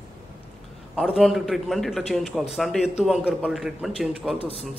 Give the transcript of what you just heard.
Orthodontic treatment ఇట్లా చేయించుకోవాల్సి వస్తుంది. అంటే ఎత్తు వంకర పళ్ళ ట్రీట్మెంట్ చేయించుకోవాల్సి వస్తుంది.